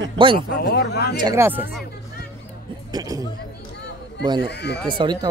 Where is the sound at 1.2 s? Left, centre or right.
Centre.